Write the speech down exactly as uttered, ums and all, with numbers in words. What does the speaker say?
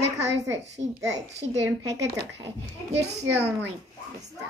The colors that she that she didn't pick, it's okay. You're still like the stuff.